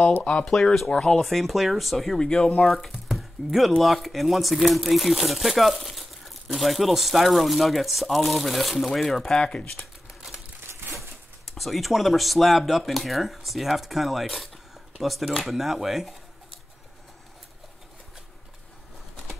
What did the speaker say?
Players or Hall of Fame players. So here we go, Mark. Good luck. And once again, thank you for the pickup. There's like little styro nuggets all over this from the way they were packaged. So each one of them are slabbed up in here. So you have to kind of like bust it open that way.